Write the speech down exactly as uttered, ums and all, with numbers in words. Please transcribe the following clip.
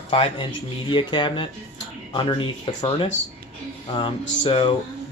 five inch media cabinet underneath the furnace. Um, so.